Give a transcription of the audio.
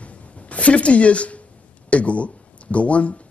50 years ago, Gowon